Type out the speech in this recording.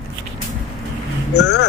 เออ